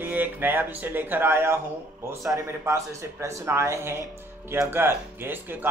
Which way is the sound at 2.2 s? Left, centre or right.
Right.